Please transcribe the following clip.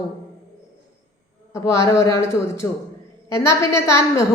അപ്പോൾ ആരോ ഒരാൾ ചോദിച്ചു, എന്നാൽ പിന്നെ താൻ.